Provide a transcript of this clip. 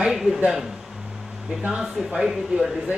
Fight with them because you fight with your desire.